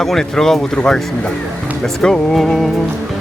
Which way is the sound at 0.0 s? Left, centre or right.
Centre.